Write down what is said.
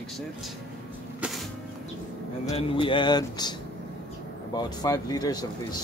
Mix it. And then we add about 5 liters of this